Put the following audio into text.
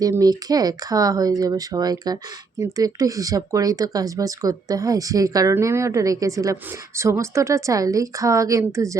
মেখে খাওয়া হয়ে যাবে সবাইকার। কিন্তু একটু হিসাব করেই তো কাজবাজ করতে হয়, সেই কারণে আমি ওটা রেখেছিলাম। সমস্তটা চাইলেই খাওয়া কিন্তু যায়।